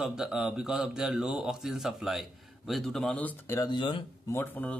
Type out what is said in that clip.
Because of their low oxygen supply. বলছে দুটো মানুষ, এরা দুজন মোট 15।